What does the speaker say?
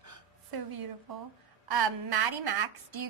So beautiful. Maddie Max, do you